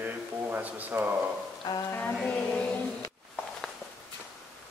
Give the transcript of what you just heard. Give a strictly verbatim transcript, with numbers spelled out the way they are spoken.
보호하소서. 아멘.